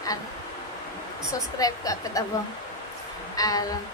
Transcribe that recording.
ᱟᱨ ᱥᱟᱵᱥᱠᱨᱟᱭᱤᱵ ᱠᱟᱜ ᱯᱮ ᱛᱟᱵᱚ᱾ ᱟᱨ।